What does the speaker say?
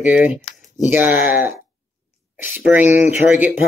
Good. You got spring Target.